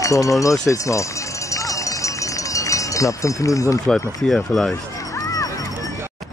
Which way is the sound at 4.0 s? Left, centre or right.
Left.